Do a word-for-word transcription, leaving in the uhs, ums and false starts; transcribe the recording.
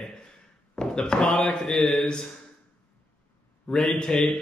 The product is Raid Tape.